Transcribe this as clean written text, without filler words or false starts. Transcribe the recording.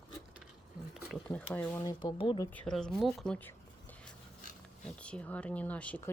Тут нехай вони побудуть, розмокнуть. Оці гарні наші.